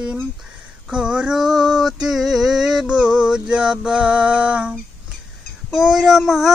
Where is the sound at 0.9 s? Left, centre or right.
Centre.